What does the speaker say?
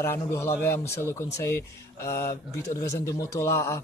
Ránu do hlavy a musel dokonce i být odvezen do Motola a